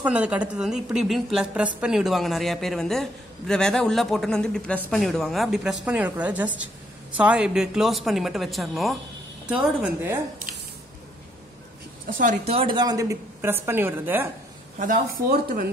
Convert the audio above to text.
பண்ணதுக்கு அடுத்தது வந்து இப்படி இப்படின்னு ப்ரெஸ் பண்ணி விடுவாங்க. நிறைய பேர் வந்து இந்த விதை உள்ள போட்டுன்னு வந்து இப்படி ப்ரெஸ் பண்ணி விடுவாங்க. அப்படி ப்ரெஸ் பண்ணி விடக்கூடாது, ஜஸ்ட் இப்படி க்ளோஸ் பண்ணி மட்டும் வச்சிடணும். தேர்டு தான் வந்து இப்படி ப்ரெஸ் பண்ணி விடுறது. அதாவது ஃபோர்த்து வந்து.